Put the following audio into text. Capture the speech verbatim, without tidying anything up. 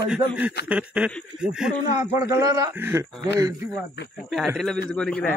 పైసలు ఎప్పుడు నా కొడకలారా ఇంటికి. బ్యాటరీలో పిలుచుకొని.